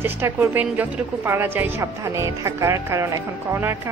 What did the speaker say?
চেষ্টা করবেন যতটুকু পারা যায় সাবধানে থাকার, কারণ এখন করোনার।